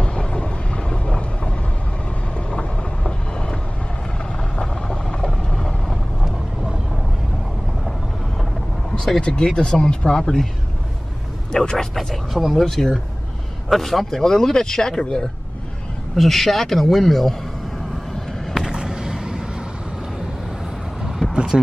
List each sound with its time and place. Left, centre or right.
0.0 s vehicle: left
4.6 s vehicle: left
5.5 s vehicle: centre
9.2 s speech: centre
11.5 s speech: centre
11.9 s speech: centre
12.4 s speech: centre
12.6 s speech: centre
16.2 s speech: centre
18.1 s vehicle: centre
18.7 s vehicle: centre